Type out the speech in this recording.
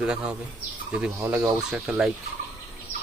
দেখা হবে। যদি ভালো লাগে অবশ্যই একটা লাইক।